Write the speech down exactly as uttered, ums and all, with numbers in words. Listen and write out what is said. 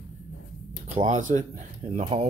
Closet in the hall.